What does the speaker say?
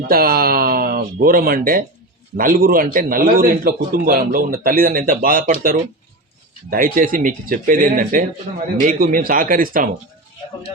ఎంత ఘోరం అంటే నలుగురు అంటే నలుగురు ఇంట్లో కుటుంబంలో ఉన్న తల్లిదండ్రులు ఎంత బాధపడతారు. దయచేసి మీకు చెప్పేది ఏంటంటే మీకు మేము సహకరిస్తాము.